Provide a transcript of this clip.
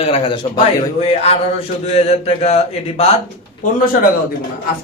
টাকা রাখা যায় সব বাদ দিয়ে ভাই? ভাই ওই 1800 2000 টাকা এটি বাদ, 1500 টাকাও দিব না।